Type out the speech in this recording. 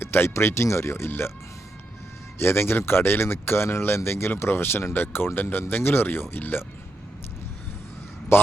Type writing അറിയോ? ഇല്ല. ഏതെങ്കിലും കടയിൽ നിൽക്കാനുള്ള എന്തെങ്കിലും പ്രൊഫഷൻ ഉണ്ടോ? അക്കൗണ്ടന്റ് എന്തെങ്കിലും അറിയോ? ഇല്ല.